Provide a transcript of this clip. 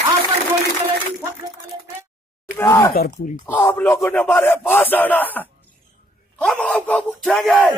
आप पर गोली चलेगी सबसे पहले। आप लोगों ने हमारे पास आना है, हम आपको पूछेंगे।